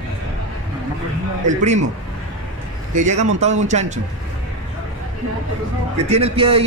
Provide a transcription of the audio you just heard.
El primo, que llega montado en un chancho, que tiene el pie de